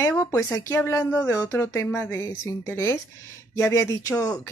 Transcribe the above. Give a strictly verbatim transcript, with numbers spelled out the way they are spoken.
Nuevo, pues aquí hablando de otro tema de su interés, ya había dicho que